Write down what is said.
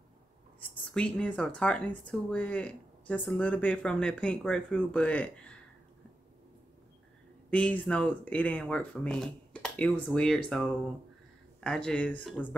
sweetness or tartness to it, just a little bit from that pink grapefruit, but these notes, it didn't work for me. It was weird, so I just was.